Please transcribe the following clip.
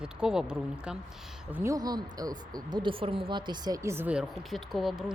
Квіткова брунька. В нього буде формуватися і зверху квіткова брунька.